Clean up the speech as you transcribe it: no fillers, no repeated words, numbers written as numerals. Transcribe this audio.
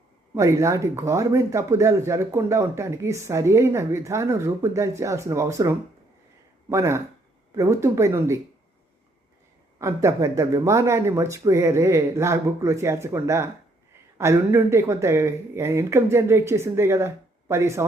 మరి ఇలాంటి ఘోరమైన తప్పుదాలు జరగకుండా ఉండటానికి సరి అయిన విధానం రూపొందించాల్సిన అవసరం మన ప్రభుత్వం పైన ఉంది. అంత పెద్ద విమానాన్ని మర్చిపోయారే లాగ్ బుక్లో చేర్చకుండా. అది ఉండి ఉంటే కొంత ఇన్కమ్ జనరేట్ చేసిందే కదా. 10 సంవత్సరాలు.